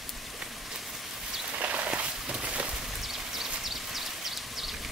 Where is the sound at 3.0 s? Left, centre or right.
Centre.